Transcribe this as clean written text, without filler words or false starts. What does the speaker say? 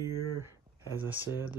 Here, as I said,